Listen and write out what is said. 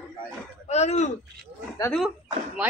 ও দাদু, দাদু।